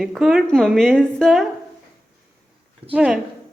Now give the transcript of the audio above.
Korkma Melisa. Bak.